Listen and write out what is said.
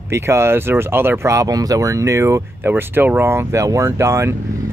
because there was other problems that were new, that were still wrong, that weren't done.